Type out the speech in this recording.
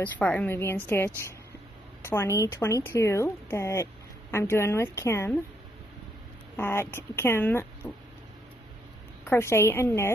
For our Movie and Stitch 2022 that I'm doing with Kim at Kim Crochet and Knit.